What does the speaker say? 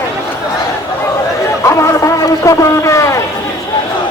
আমার ভাই কবরে।